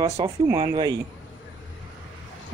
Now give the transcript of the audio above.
Só filmando aí.